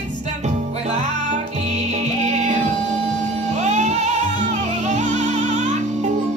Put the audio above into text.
Instant without him. Oh, Lord.